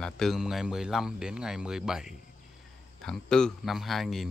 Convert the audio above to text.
Là từ ngày 15 đến ngày 17 tháng 4 năm.